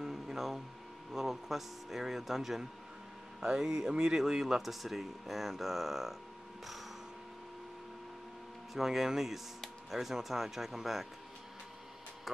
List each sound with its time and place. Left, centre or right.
0.0 s a sound: centre
1.1 s speech: centre
8.7 s speech: centre